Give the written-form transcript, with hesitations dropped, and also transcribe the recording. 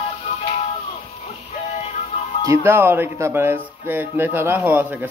Que da hora que tá, parece que nós tá na roça.